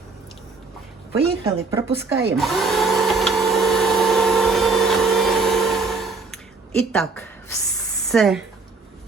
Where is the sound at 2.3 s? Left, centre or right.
Centre.